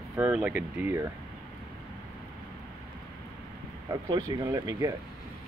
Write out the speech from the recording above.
Fur like a deer. How close are you going to let me get?